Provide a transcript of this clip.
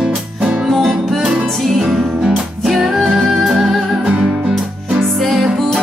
Mon petit vieux, c'est pour